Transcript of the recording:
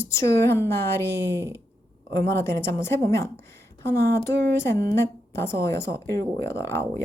지출한 날이 얼마나 되는지 한번 세보면 하나, 둘, 셋, 넷, 다섯, 여섯, 일곱, 여덟, 아홉,